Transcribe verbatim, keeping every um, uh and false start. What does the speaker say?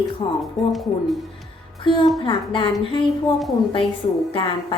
ของพวกคุณ เพื่อผลักดันให้พวกคุณไปสู่การป